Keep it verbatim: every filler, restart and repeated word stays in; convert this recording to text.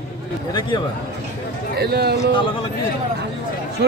এটা কি আবার? এটা হলো কালো কালো কি?